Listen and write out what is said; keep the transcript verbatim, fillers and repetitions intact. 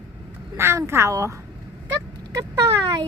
หน้ามันขาวเหรอ กระต่าย